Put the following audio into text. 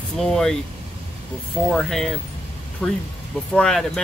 Floyd beforehand, before I had